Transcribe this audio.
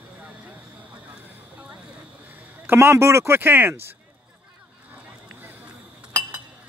Come on, Buddha, quick hands.